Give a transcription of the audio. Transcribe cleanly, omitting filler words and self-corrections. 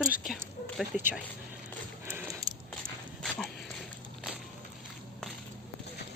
Трошки пити чай. О.